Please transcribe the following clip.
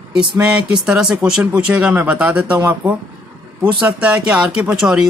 इसमें किस तरह से क्वेश्चन पूछेगा मैं बता देता हूँ आपको। पूछ सकता है कि आर.के. पचौरी